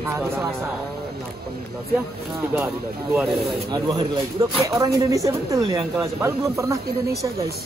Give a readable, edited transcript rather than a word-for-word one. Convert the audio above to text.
Hari Selasa. 18 ya, 3 hari lagi, 2 hari lagi. Nah, 2 hari lagi. Udah kayak orang Indonesia betul nih yang kelas. Padahal belum pernah ke Indonesia, guys.